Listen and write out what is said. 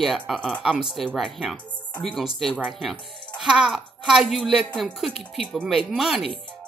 Yeah, I'm gonna stay right here. We gonna stay right here. How you let them cookie people make money?